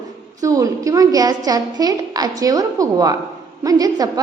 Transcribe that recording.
चूल किंवा गॅसच्या थेट आचेवर फुगवा, म्हणजे चपाती.